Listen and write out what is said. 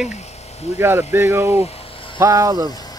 We got a big old pile of